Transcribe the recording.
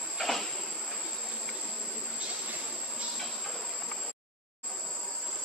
(no speech)